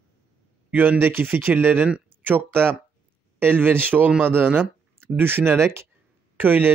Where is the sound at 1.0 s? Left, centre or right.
Right.